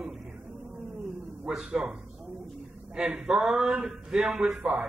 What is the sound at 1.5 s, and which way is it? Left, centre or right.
Speech, centre.